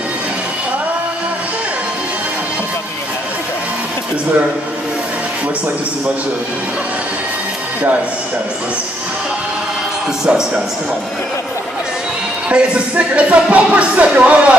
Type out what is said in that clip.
I'm not sure. Is there, looks like just a bunch of guys, this sucks, guys, come on. Hey, it's a sticker, it's a bumper sticker, all right.